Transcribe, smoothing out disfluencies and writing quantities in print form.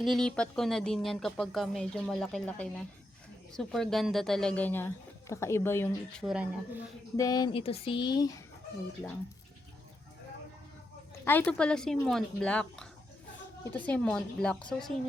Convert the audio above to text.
Ililipat ko na din yan kapag ka medyo malaki-laki na. Super ganda talaga niya. Kakaiba yung itsura niya. Then, ito si... Wait lang. Ah, ito pala si Mont Blanc. Ito si Mont Blanc. So, sino